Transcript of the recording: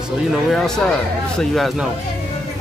So, you know, we're outside, just so you guys know.